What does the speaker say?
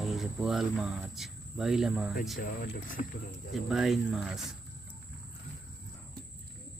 এই যে বোয়াল মাছ, বাইলা মাছ, যে বাইন মাছ।